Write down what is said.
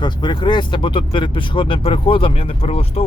З перехрестя, бо тут перед пішохідним переходом я не перелаштовую.